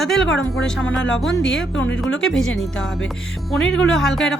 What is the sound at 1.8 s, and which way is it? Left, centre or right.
Speech, left.